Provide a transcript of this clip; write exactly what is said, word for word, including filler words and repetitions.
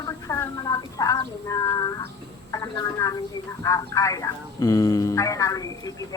Sa malapit sa amin na alam naman namin din na ka- kaya. Mm. Kaya namin ibigay.